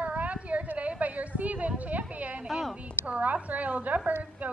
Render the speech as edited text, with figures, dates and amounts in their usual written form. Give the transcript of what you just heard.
Around here today, but your season champion in the Crossrail Jumpers. Go